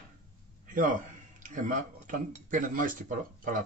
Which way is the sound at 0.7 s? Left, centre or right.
Right.